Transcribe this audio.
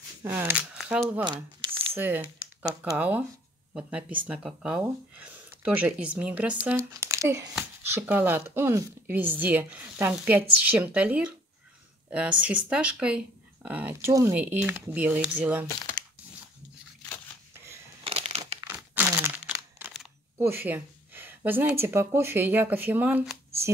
Халва с какао. Вот написано какао. Тоже из Мигроса. И шоколад. Он везде. Там 5 с чем-то лир. С фисташкой. Темный и белый взяла. Кофе. Вы знаете, по кофе я кофеман.